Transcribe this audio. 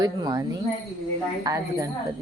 Good morning. आज गणपती.